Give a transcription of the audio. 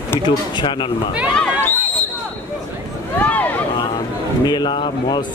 YouTube च्यानलमा मेला महोत्सव।